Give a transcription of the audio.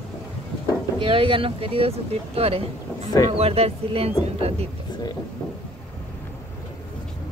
Que oigan los queridos suscriptores. Vamos a guardar silencio un ratito. Sí.